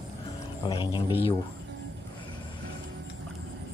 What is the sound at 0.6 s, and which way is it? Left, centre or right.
Speech, centre.